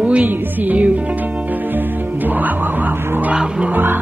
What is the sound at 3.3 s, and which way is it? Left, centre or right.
Music, centre.